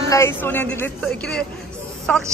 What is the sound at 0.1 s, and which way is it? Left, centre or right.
A woman's voice, centre.